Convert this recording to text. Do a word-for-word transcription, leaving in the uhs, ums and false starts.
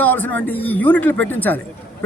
కావాల్సినటువంటి ఈ యూనిట్లు పెట్టించాలి.